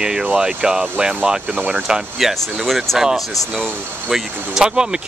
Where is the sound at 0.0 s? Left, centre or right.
Centre.